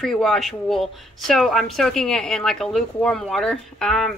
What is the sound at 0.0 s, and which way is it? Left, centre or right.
Speech, centre.